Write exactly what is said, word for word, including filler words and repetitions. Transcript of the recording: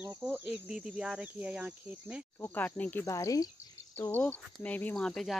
लोगों को एक दीदी भी आ रखी है यहाँ खेत में वो काटने की बारी, तो मैं भी वहाँ पे जा।